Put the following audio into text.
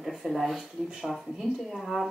Oder vielleicht Liebschaften hinterher haben.